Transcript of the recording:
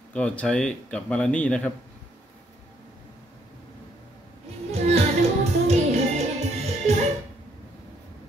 ก็ใช้กับมาลานี่นะครับ